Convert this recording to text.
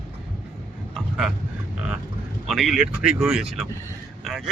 আমরা অনেকই লেট করেই ঘুমিয়েছিলাম।